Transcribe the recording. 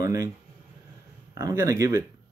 Learning. I'm gonna give it.